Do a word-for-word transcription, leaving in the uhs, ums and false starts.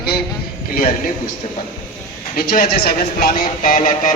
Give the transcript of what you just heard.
Clearly বুঝতে পারবে। নিচে আছে সেভেন প্ল্যানেট, তল অতল।